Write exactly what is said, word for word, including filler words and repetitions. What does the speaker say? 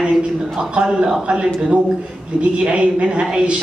يمكن من أقل أقل البنوك اللي بيجي اي منها اي.